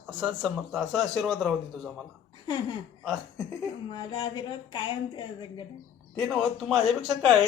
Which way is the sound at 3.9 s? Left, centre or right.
Centre.